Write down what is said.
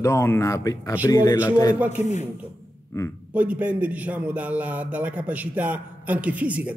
Donna, aprire la Ci vuole qualche minuto. Poi dipende, diciamo, dalla capacità anche fisica.